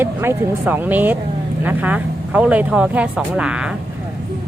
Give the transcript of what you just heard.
ไม่ถึง2 เมตรนะคะเขาเลยทอแค่2 หลา